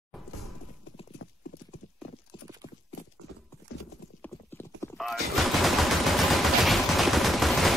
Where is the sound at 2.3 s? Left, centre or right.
Centre.